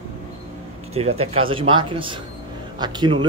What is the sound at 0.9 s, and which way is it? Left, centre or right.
Speech, right.